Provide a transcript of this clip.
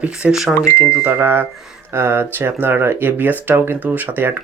গ্রাফিক্সের সঙ্গে কিন্তু তারা হচ্ছে আপনার এবিএসটাও কিন্তু সাথে অ্যাড।